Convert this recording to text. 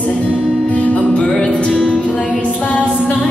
A birth took place last night.